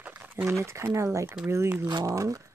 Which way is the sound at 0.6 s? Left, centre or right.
Right.